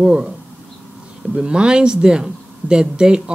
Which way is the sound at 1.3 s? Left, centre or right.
Centre.